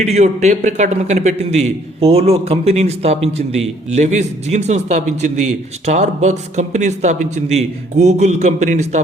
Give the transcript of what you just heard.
Video tape రికార్డును కనిపెట్టింది, polo కంపెనీని స్థాపించింది, లెవిస్ జీన్స్ స్థాపించింది, star bucks company స్థాపించింది, గూగుల్ కంపెనీని.